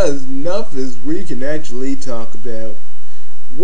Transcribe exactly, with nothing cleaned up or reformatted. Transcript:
Enough as we can actually talk about.